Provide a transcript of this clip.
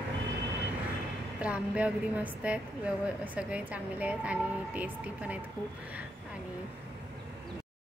तर आंबे अगदी मस्त आहेत, सगळे चांगले आहेत आणि टेस्टी पण आहेत खूप. आणि.